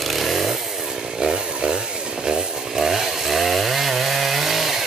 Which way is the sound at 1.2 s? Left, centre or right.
Centre.